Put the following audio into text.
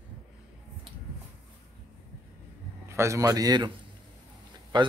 Faz o marinheiro. Faz.